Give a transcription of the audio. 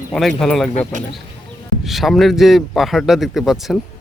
অনেক ভালো লাগবে আপনাদের। সামনের যে পাহাড়টা দেখতে পাচ্ছেন,